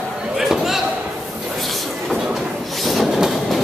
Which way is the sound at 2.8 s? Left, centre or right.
Centre.